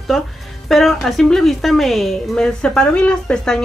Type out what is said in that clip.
Pero a simple vista me separó bien las pestañas.